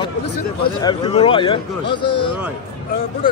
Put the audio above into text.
Listen, Everything all right, yeah? As a brother.